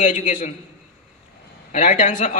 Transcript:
Education. Right answer.